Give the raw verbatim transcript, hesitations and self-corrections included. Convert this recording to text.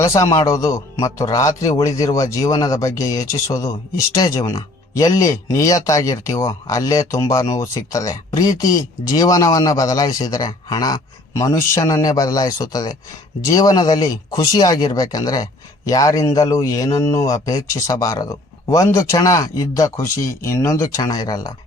ಕೆಲಸ ಮಾಡೋದು ಮತ್ತು ರಾತ್ರಿ ಉಳಿದಿರುವ ಜೀವನದ ಬಗ್ಗೆ ಯೋಚಿಸೋದು, ಇಷ್ಟೇ ಜೀವನ. ಎಲ್ಲಿ ನಿಯತ್ತಾಗಿರ್ತೀವೋ ಅಲ್ಲೇ ತುಂಬ ನೋವು ಸಿಗ್ತದೆ. ಪ್ರೀತಿ ಜೀವನವನ್ನು ಬದಲಾಯಿಸಿದರೆ ಹಣ ಮನುಷ್ಯನನ್ನೇ ಬದಲಾಯಿಸುತ್ತದೆ. ಜೀವನದಲ್ಲಿ ಖುಷಿಯಾಗಿರ್ಬೇಕೆಂದ್ರೆ ಯಾರಿಂದಲೂ ಏನನ್ನೂ ಅಪೇಕ್ಷಿಸಬಾರದು. ಒಂದು ಕ್ಷಣ ಇದ್ದ ಖುಷಿ ಇನ್ನೊಂದು ಕ್ಷಣ ಇರಲ್ಲ.